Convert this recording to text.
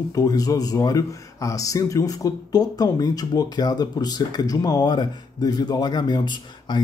Torres Osório, a 101 ficou totalmente bloqueada por cerca de uma hora devido a alagamentos. A